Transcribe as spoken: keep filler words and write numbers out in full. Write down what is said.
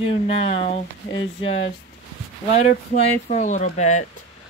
Do now is just let her play for a little bit.